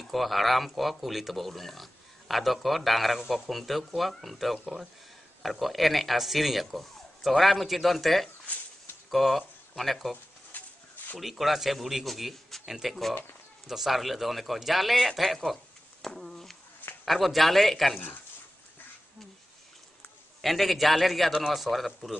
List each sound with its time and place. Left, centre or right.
0.0 s speech: centre
10.5 s a sound: left
11.1 s speech: centre
20.4 s speech: centre